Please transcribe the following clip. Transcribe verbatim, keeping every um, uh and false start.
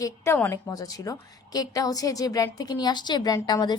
কেকটাও অনেক মজা ছিল। কেকটা হচ্ছে যে ব্র্যান্ড থেকে নিয়ে আসছে, এই ব্র্যান্ডটা আমাদের।